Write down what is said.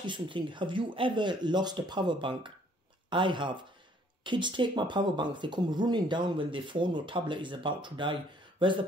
You something, have you ever lost a power bank? I have. Kids take my power bank, they come running down when their phone or tablet is about to die. Where's the